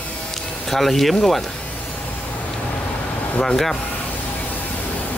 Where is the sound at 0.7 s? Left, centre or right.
Centre.